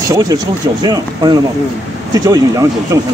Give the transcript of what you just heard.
挑起来之后脚是这样，发现了吗？这脚已经扬起来，这么。